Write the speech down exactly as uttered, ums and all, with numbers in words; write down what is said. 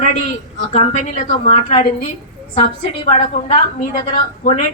Already కంపెనీలతో మాట్లాడింది. Subsidy పడకుండా మీ దగ్గర కొనే.